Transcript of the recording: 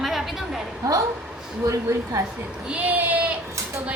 આપી દઉં ડાયરેક્ટ. હો, બોરી બોરી ખાશે. યે તો.